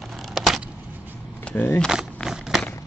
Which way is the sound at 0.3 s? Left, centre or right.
Centre.